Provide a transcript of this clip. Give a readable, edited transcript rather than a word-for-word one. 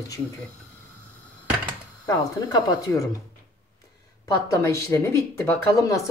Çünkü. Ve altını kapatıyorum. Patlama işlemi bitti. Bakalım nasıl.